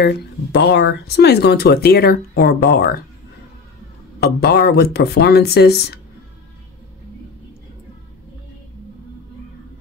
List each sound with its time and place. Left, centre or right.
0.0 s speech: left
4.2 s speech: left